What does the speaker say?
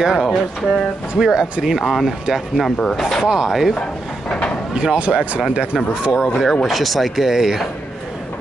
Go. So we are exiting on deck number 5. You can also exit on deck number 4 over there, where it's just like a